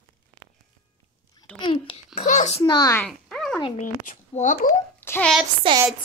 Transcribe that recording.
Of course not. I don't want to be in trouble. Kev said.